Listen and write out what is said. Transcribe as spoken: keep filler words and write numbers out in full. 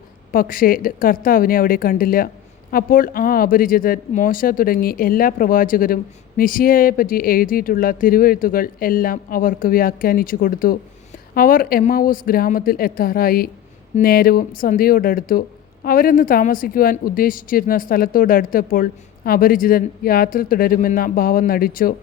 പക്ഷേ കർത്താവിനെ അവിടെ കണ്ടില്ല. അപ്പോൾ ആ അപരിചിതൻ മോശ തുടങ്ങി എല്ലാ പ്രവാചകരും മിശിഹായെപ്പറ്റി എഴുതിയിട്ടുള്ള തിരുവെഴുത്തുകൾ എല്ലാം അവർക്ക് വ്യാഖ്യാനിച്ചു കൊടുത്തു. അവർ എമ്മാവൂസ് ഗ്രാമത്തിൽ എത്താറായി. നേരവും സന്ധ്യയോടടുത്തു. അവരന്ന് താമസിക്കുവാൻ ഉദ്ദേശിച്ചിരുന്ന സ്ഥലത്തോടടുത്തപ്പോൾ അപരിചിതൻ യാത്ര തുടരുമെന്ന ഭാവം നടിച്ചു.